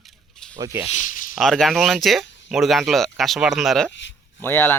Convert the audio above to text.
Okay, 6 గంటల నుంచి 3 గంటలు కష్టపడుతున్నారు మొయ్యాలంటే.